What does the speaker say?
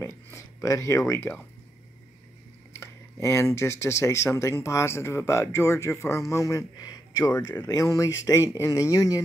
But here we go. And just to say something positive about Georgia for a moment, Georgia, the only state in the union.